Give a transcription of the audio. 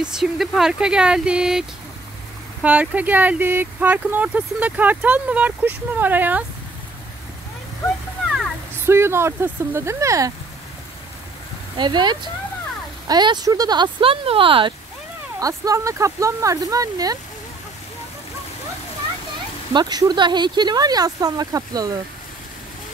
Biz şimdi parka geldik. Parka geldik. Parkın ortasında kartal mı var, kuş mu var Ayaz? Kuş var. Suyun ortasında değil mi? Evet. Ayaz şurada da aslan mı var? Evet. Aslanla kaplan var değil mi annem? Evet, aslanla kaplan nerede? Bak şurada heykeli var ya aslanla kaplanın.